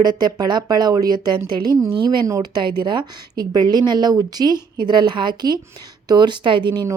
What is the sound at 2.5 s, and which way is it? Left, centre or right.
Speech, right.